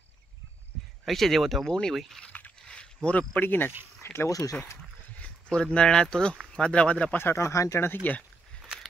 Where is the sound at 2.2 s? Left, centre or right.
Left.